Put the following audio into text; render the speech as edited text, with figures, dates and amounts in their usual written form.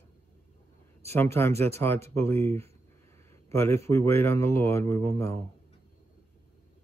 Sometimes that's hard to believe, but if we wait on the Lord, we will know.